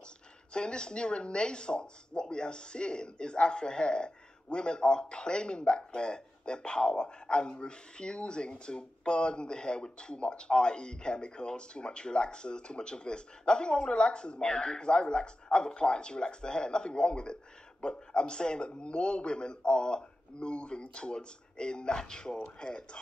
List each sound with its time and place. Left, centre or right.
0.5 s speech: left